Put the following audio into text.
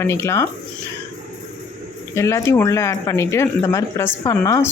பண்ணிக்கலாம். எல்லாத்தையும் உள்ளே ஆட் பண்ணிவிட்டு இந்த மாதிரி ப்ரெஸ் பண்ணால்.